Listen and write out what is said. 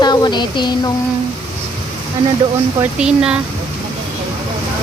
180 nung ano doon, cortina.